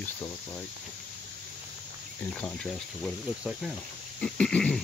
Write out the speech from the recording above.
Used to look like in contrast to what it looks like now.